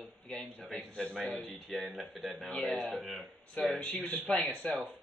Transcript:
games and things. I think she said mainly GTA and Left 4 Dead nowadays. Yeah. But Yeah. So she was just playing herself.